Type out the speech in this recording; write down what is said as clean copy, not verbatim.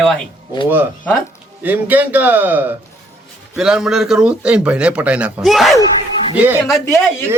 વાહી. ઓવે. હા. એમ કેમ કે પેલા મર્ડર કરવું તો એ ભાઈને પટાઈ નાખવાનું. બે. એક બે એક.